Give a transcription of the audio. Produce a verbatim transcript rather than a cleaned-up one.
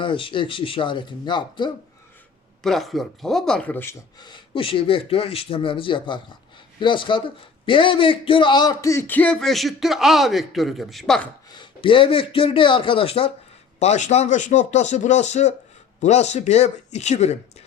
Eksi işaretini ne yaptım? Bırakıyorum. Tamam mı arkadaşlar? Bu şey vektörel işlemlerinizi yaparken. Biraz kaldı. B vektörü artı iki F eşittir A vektörü demiş. Bakın. B vektörü ne arkadaşlar? Başlangıç noktası burası. Burası B iki birim.